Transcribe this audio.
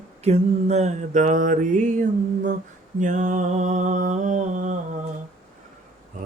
ക്കുന്നതറിയുന്നു ഞാൻ.